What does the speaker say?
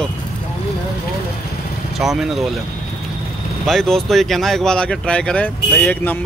Chowmein है, role है। Chowmein role है। भाई दोस्तों ये कहना है एक बार आके ट्राई करें भाई, एक नंबर।